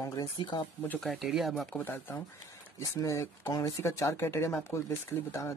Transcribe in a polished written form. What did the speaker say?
कॉन्ग्रेंसी का जो क्राइटेरिया है मैं आपको बता देता हूँ। इसमें कॉन्ग्रेंसी का 4 क्राइटेरिया मैं आपको बेसिकली बता।